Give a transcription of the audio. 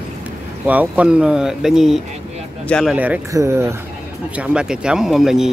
Waaw, kon dañuy jàllale rek Cheikh Mbacke Thiam moom la ñuy.